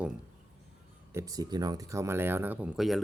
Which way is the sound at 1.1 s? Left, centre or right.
Centre.